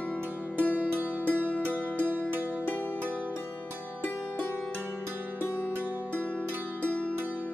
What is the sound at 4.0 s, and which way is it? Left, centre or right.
Music, left.